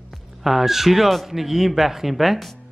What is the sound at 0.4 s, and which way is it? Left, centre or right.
Speech, centre.